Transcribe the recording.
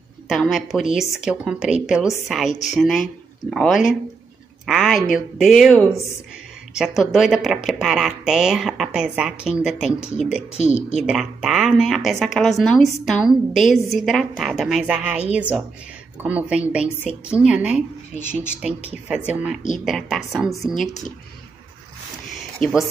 Então, é por isso que eu comprei pelo site, né? Olha, ai meu Deus! Já tô doida pra preparar a terra, apesar que ainda tem que hidratar, né? Apesar que elas não estão desidratadas, mas a raiz, ó, como vem bem sequinha, né? A gente tem que fazer uma hidrataçãozinha aqui. E você